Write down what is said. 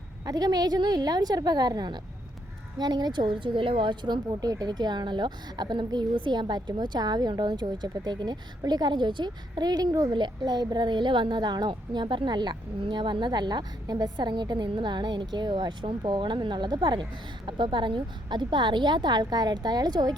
അധികം ഏജൊന്നും ഇല്ല, ഒരു ചെറുപ്പക്കാരനാണ്. ഞാനിങ്ങനെ ചോദിച്ചു, ഇതുപോലെ വാഷ്റൂം പൂട്ടിയിട്ടിരിക്കുകയാണല്ലോ, അപ്പം നമുക്ക് യൂസ് ചെയ്യാൻ പറ്റുമോ, ചാവി ഉണ്ടോ എന്ന് ചോദിച്ചപ്പോഴത്തേക്കിന് പുള്ളിക്കാരൻ ചോദിച്ചു, റീഡിങ് റൂമിൽ ലൈബ്രറിയിൽ വന്നതാണോ? ഞാൻ പറഞ്ഞല്ല, ഞാൻ വന്നതല്ല, ഞാൻ ബസ് ഇറങ്ങിയിട്ട് നിന്നതാണ്, എനിക്ക് വാഷ്റൂം പോകണം എന്നുള്ളത് പറഞ്ഞു. അപ്പോൾ പറഞ്ഞു, അതിപ്പോൾ അറിയാത്ത ആൾക്കാരുടെ അടുത്ത് അയാൾ ചോദിക്കും.